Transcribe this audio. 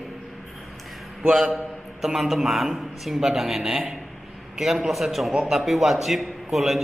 Buat teman-teman sing pada ngene, iki kan kloset jongkok tapi wajib golek.